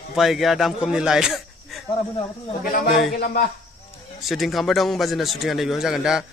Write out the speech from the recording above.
उपाय गैया, दाम खमनि लाइट। नै शुटिं खालामबाय दं। होमबा जोंना शुटिंआ नैबेयाव जागोन दा।